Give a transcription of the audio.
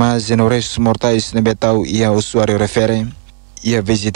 Imajen no restus mortais ne'ebé tau iha osuáriu refere. Iha vizita